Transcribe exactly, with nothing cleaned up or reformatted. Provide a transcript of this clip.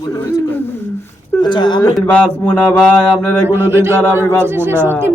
আচ্ছা, আমরা বাঁচবো না ভাই, আপনারা কোনোদিন ছাড়া আমি বাঁচবো না। সত্যি।